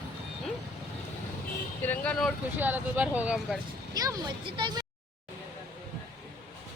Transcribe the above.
ತಿರಂಗ ನೋಡಿ ಖುಷಿ ಆಲತ್ತದ. ಬರ್ರಿ, ಹೋಗಂ ಬರ್ರಿ. ಮಜ್ಜಿದಾಗ.